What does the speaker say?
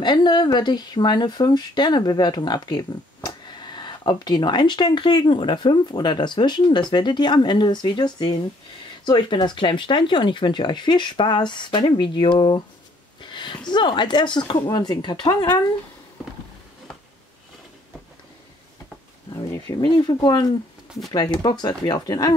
Am Ende werde ich meine 5-Sterne-Bewertung abgeben. Ob die nur einen Stern kriegen oder 5 oder dazwischen, das werdet ihr am Ende des Videos sehen. So, ich bin das Klemmsteinchen und ich wünsche euch viel Spaß bei dem Video. So, als erstes gucken wir uns den Karton an. Da haben wir die 4 Minifiguren, die gleiche Box wie auf den anderen.